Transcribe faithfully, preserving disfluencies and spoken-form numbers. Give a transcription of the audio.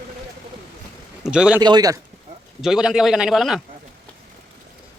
জৈব যান্ত্রিক আবহবিকার, জৈব যান্ত্রিক আবহবিকার নাইনে পড়ালাম না?